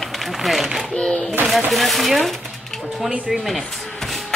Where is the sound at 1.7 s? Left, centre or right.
Centre.